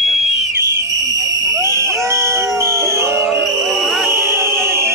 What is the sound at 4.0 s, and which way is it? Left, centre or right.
Music, right.